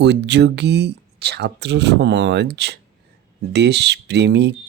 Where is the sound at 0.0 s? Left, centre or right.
Right.